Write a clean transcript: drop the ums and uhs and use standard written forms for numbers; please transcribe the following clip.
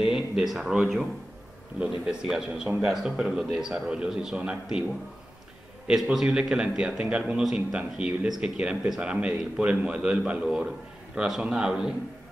De desarrollo. Los de investigación son gastos, pero los de desarrollo sí son activos. Es posible que la entidad tenga algunos intangibles que quiera empezar a medir por el modelo del valor razonable.